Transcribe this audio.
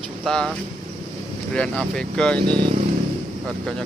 Juta. Grand Avega ini harganya.